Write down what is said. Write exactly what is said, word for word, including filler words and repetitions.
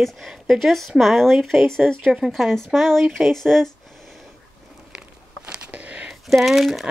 They're just smiley faces, different kind of smiley faces. Then